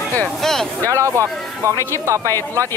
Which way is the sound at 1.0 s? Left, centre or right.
Right.